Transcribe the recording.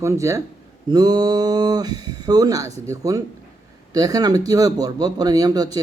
যে নুহুন আছে, দেখুন। তো এখানে আমরা কীভাবে পড়ব? পরে নিয়মটা হচ্ছে।